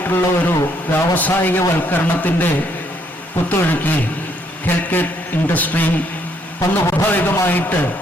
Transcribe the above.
ഒരു വ്യാവസായികവൽക്കരണത്തിന്റെ കുത്തൊഴുക്കിൽ health care ഇൻഡസ്ട്രിയും വന്ന് സ്വാഭാവികമായിട്ട്.